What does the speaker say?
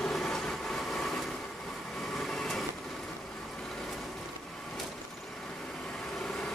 (no speech)